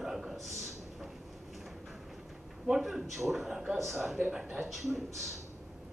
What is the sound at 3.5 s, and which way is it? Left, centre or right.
Speech, centre.